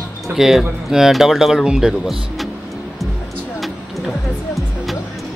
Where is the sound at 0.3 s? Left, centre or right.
Centre.